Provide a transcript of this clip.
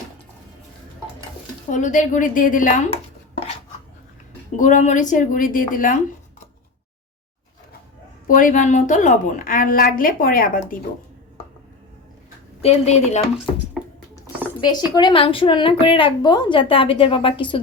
হলুদের গুঁড়ি দিয়ে দিলাম, গুঁড়া মরিচের গুঁড়ি দিয়ে দিলাম, পরিমাণ মতো লবণ, আর লাগলে পরে আবার দিব। তেল দিয়ে দিলাম। বেশি করে মাংস রান্না করে রাখবো যাতে আবিদের বাবা কিছু।